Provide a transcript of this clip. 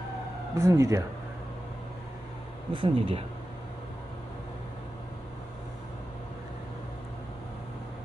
무슨 일이야? 무슨 일이야?